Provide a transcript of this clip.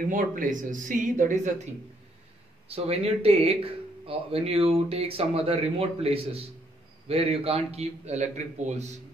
Remote places. See, that is the thing. So when you take some other remote places where you can't keep electric poles.